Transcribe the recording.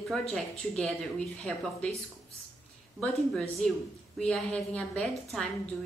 Project together with help of the schools. But in Brazil, we are having a bad time.